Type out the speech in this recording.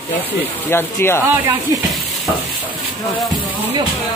两只啊。啊，两只。